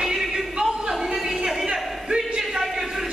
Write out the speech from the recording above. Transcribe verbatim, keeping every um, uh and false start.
Bir gün vallahi de billahi de hücceten götüreceğim.